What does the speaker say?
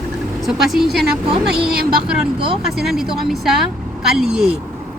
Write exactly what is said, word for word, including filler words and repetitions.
So, pasensya na po, maingay ang background ko kasi nandito kami sa kalye.